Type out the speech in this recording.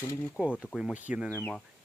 Селі нікого такої махіни нема.